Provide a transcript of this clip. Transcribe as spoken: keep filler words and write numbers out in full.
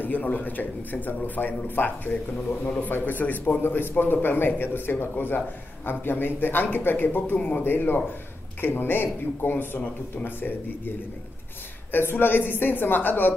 Io non lo, cioè, senza non lo fai, non lo faccio, ecco, non lo, non lo fai. Questo rispondo, rispondo per me, credo sia una cosa ampiamente, anche perché è proprio un modello che non è più consono a tutta una serie di, di elementi. Eh, sulla resistenza, ma allora.